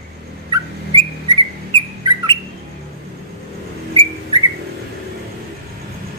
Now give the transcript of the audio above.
(no speech)